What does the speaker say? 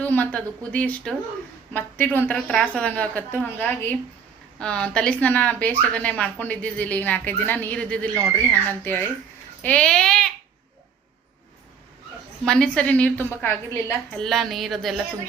ಮತ್ತು ಅದು ಕುದಿ ಇಷ್ಟು ಮತ್ತಿಟ್ಟು ಒಂಥರ ತ್ರಾಸ ಆದಂಗೆ ಆಕತ್ತು. ಹಾಗಾಗಿ ತಲೆ ಸ್ನಾನ ಬೇಷಗನೆ ಮಾಡ್ಕೊಂಡಿದ್ದಿದ್ದಿಲ್ಲ. ಈಗ 4-5 ದಿನ ನೀರು ಇದ್ದಿದ್ದಿಲ್ಲ ನೋಡ್ರಿ. ಹಂಗಂತೇಳಿ ಮೊನ್ನೆ ಸರಿ ನೀರು ತುಂಬಕ್ಕಾಗಿರ್ಲಿಲ್ಲ, ಎಲ್ಲ ನೀರದೆಲ್ಲ.